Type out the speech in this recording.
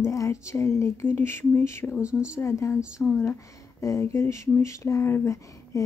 Erçel'le görüşmüş ve uzun süreden sonra görüşmüşler ve.